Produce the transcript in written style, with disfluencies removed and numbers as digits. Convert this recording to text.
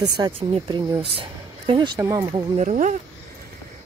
Сати мне принес. Конечно, мама умерла.